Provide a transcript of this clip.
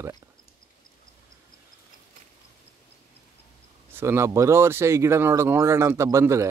So ನಾವು ಬರೋ ವರ್ಷ ಈ ಗಿಡ ನೋಡೋಣ ಅಂತ ಬಂದರೆ.